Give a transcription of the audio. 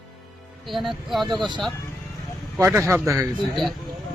এখানে অজগর সাপ। কয়টা সাপ দেখা গেছে? দুইটা।